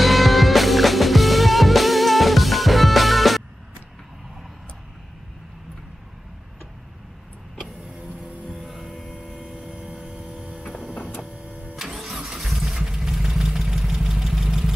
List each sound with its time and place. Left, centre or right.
0.0 s music: centre
8.5 s vehicle: centre
9.6 s vehicle: centre
10.6 s printer: centre
11.7 s vehicle: centre